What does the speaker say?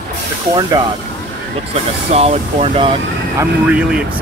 The corn dog looks like a solid corn dog. I'm really excited.